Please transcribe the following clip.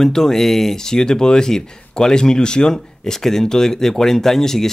Momento, si yo te puedo decir cuál es mi ilusión, es que dentro de 40 años sigue.